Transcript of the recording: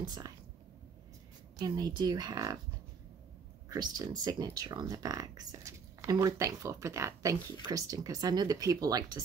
Inside. And they do have Kristen's signature on the back. So, and we're thankful for that. Thank you, Kristen, because I know that people like to